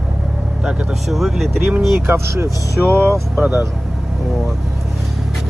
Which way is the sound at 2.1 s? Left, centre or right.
Right.